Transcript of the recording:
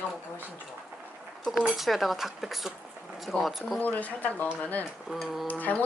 먹기 훨씬 좋아. 소금 후추에다가 닭백숙 찍어가지고. 국물을 살짝 넣으면은 잘못.